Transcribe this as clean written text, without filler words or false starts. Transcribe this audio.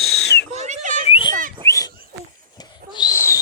Koltuğu.